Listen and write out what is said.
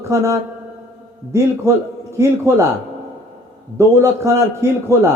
খানার খিল খোলা, দৌলতখানার খিল খোলা।